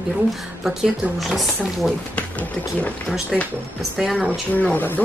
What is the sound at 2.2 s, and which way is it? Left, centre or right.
Speech, left.